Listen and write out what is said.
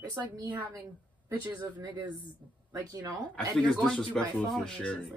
It's like me having pictures of niggas, like, you know? I think it's disrespectful if you're sharing.